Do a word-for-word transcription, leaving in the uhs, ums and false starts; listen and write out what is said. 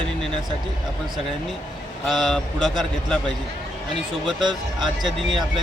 नेण्यासाठी आपण सगळ्यांनी अ, पुढाकार घेतला पाहिजे. आणि सोबतच आजच्या दिनी आपल्या.